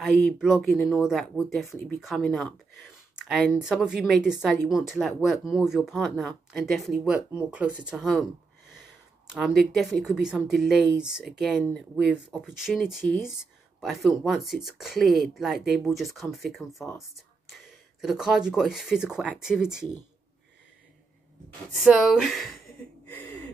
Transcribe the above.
that is blogging and all that, will definitely be coming up. And some of you may decide you want to like work more with your partner and definitely work more closer to home. There definitely could be some delays again with opportunities, but I feel once it's cleared, like they will just come thick and fast. So the card you got is physical activity. So